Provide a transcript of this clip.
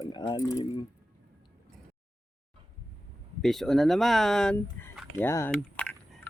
Pang-anim. Fish on na naman. Yan.